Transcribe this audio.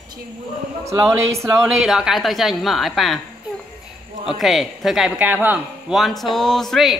Slowly slowly ដកកៅទៅចេញមកឲ្យប៉ា។ OK ធ្វើកាយវិការផង1 2 3។